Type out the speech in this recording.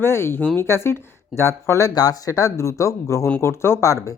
এই humic acid, যার ফলে গাছ সেটা দ্রুত গ্রহণ করতেও পারবে।